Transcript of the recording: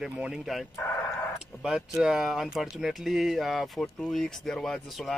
Morning time. But unfortunately, for 2 weeks there was a solar.